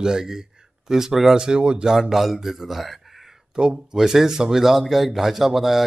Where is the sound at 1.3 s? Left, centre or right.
Right.